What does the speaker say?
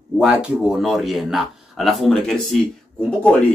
Wakibona oriena? Alafu omurekeresi, kumbuka oli.